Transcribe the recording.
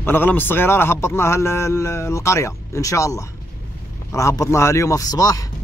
الغنم الصغيرة راه هبطناها للقريه ان شاء الله، راه هبطناها اليوم في الصباح.